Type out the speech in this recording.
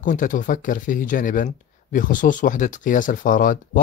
كنت تفكر فيه جانبا بخصوص وحدة قياس الفاراد.